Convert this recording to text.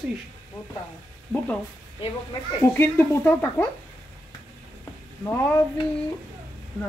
Botão. Botão. Eu vou comer peixe. O quilo do botão tá quanto? 9... Não.